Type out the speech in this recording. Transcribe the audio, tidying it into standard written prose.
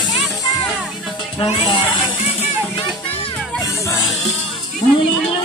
Bola.